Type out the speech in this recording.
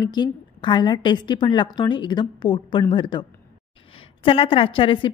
आणखीन खायला टेस्टी पण लागतो आणि एकदम पोट पण भरतं. चला तर आजच्या रेसिपी.